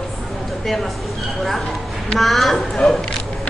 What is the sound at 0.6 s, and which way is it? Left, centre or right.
A man's voice, centre.